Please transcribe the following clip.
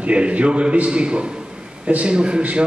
El yoga místico, ese no funciona.